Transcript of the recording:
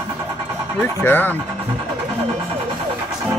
We can.